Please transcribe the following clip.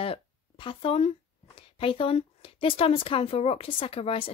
Pathon. This time has come for Rock to sacrifice a